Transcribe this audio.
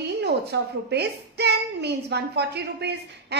Notes of rupees 10 means 140 rupees.